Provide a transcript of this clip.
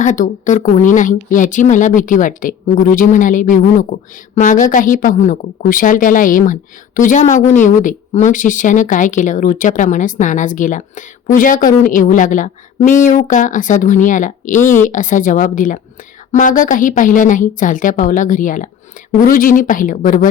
पाहतो तर कोणी नाही, याची मला भीती वाटते. गुरुजी म्हणाले, भिवू नको, मागं काही पाहू नको, खुशाल त्याला ये म्हण, तुझ्या मागून येऊ दे. मग शिष्यानं काय केलं, रोजच्या प्रमाणे स्नानास गेला, पूजा करून येऊ लागला. मी येऊ का असा ध्वनी आला. ये ये असा जवाब दिला. मागं काही पाहिलं नाही, चालत्या पावला घरी आला. गुरुजींनी पाहिलं, बरोबर.